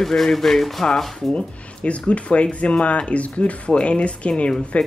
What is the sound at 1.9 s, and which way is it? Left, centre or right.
Speech, left.